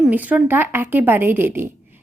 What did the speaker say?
মিশ্রণটা একেবারেই রেডি।